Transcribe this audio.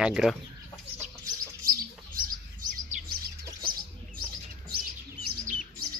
Agro.